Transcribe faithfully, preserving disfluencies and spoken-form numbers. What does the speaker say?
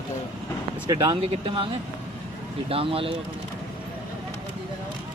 तो इसके डांग के कितने मांगे? ये डांग वाले का।